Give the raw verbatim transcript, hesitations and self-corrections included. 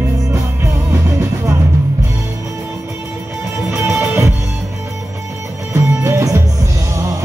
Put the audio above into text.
So I can't think right. There's a star.